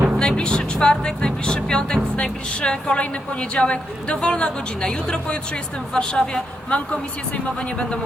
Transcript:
W najbliższy czwartek, w najbliższy piątek, w najbliższy kolejny poniedziałek, dowolna godzina. Jutro, pojutrze jestem w Warszawie, mam komisję sejmowe, nie będę mogła.